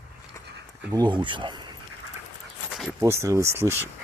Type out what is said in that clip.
Було гучно. І постріли.